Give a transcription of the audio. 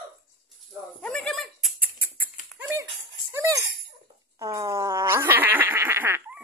Come here, come here. Come here, come here. Ah.